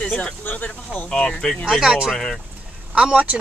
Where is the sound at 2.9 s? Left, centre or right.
Centre.